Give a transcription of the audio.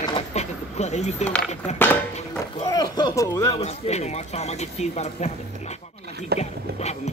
Whoa, that was scary. My charm, I get cheese by the pound. Like he got it.